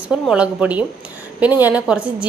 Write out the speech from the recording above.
Spoon മുളക് പൊടിയും പിന്നെ ഞാൻ കുറച്ച്.